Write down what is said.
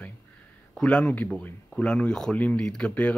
כולנו גיבורים, כולנו יכולים להתגבר.